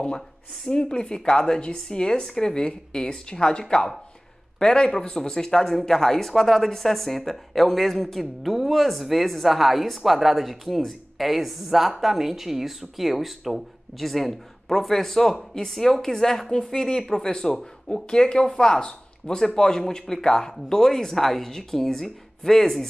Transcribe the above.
Simplificada de se escrever este radical. Espera aí, professor, você está dizendo que a raiz quadrada de 60 é o mesmo que duas vezes a raiz quadrada de 15? É exatamente isso que eu estou dizendo. Professor, e se eu quiser conferir, professor, o que que eu faço? Você pode multiplicar 2 raiz de 15 vezes